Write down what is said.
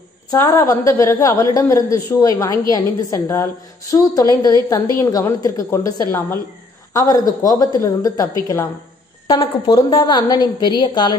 சாரா வந்த பிறகு அவளிடமிருந்து ஷூவை வாங்கி அணிந்து சென்றால் ஷூ தொலைந்ததை தந்தையின் கவனத்திற்கு கொண்டு செல்லாமல் அவரது கோபத்திலிருந்து தப்பிக்கலாம். தனக்கு பொருந்தாத அண்ணனின் பெரிய காலணி.